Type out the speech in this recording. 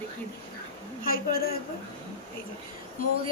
High করে দাও একবার। এই যে মৌদি।